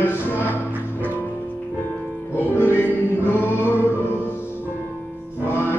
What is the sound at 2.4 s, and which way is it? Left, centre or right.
Music, left.